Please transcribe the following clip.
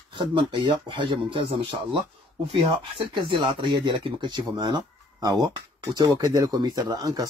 خدمة نقية وحاجه ممتازة ما شاء الله. وفيها حتى الكاس ديال العطريه ديالها كما كتشوفوا معنا، ها هو. وتا هو كذلك مثال راه.